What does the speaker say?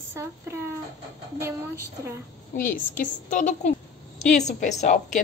Só pra demonstrar. Isso, que tudo com... Isso, pessoal, porque